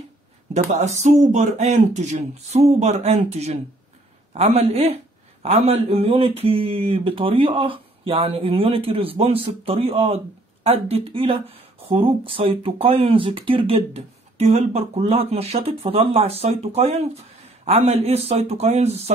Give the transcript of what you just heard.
ده بقى super antigen. Super antigen عمل إيه؟ عمل immunity بطريقة، يعني immunity response بطريقة أدت إلى خروج cytokines كتير جدا. T helper كلها اتنشطت فطلع ال cytokines. عمل إيه ال cytokines؟